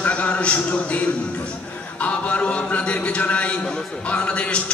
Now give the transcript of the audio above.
থাকার সুযোগ দিন। আবারও আপনাদেরকে জানাই, বাংলাদেশ।